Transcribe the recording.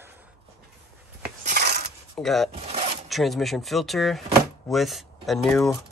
Got transmission filter with a new